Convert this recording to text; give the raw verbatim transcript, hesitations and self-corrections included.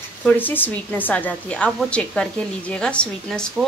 थोड़ी सी स्वीटनेस आ जाती है। आप वो चेक करके लीजिएगा स्वीटनेस को।